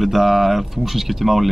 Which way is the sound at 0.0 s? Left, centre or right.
Centre.